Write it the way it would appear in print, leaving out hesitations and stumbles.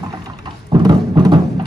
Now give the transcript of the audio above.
(no speech)